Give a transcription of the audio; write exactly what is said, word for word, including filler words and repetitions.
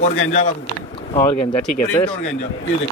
Organza का suit है, organza, ठीक है सर। ऑर्गेंजा, ये देखो।